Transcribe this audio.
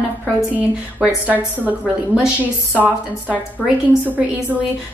Of protein where it starts to look really mushy, soft, and starts breaking super easily.